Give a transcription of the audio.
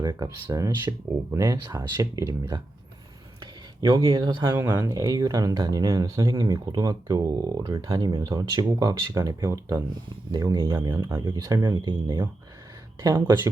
값은 15분의 41입니다. 여기에서 사용한 AU라는 단위는 선생님이 고등학교를 다니면서 지구과학 시간에 배웠던 내용에 의하면, 여기 설명이 되어 있네요. 태양과 지구